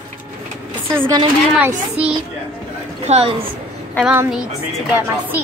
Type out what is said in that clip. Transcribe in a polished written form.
This is gonna be my seat because my mom needs to get my seat.